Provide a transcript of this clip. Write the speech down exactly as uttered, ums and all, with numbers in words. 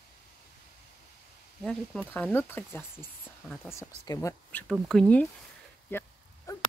Viens, je vais te montrer un autre exercice. Attention, parce que moi, je peux me cogner. Viens.